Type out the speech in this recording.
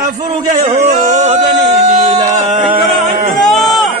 Furukɛ yo deni b'i la.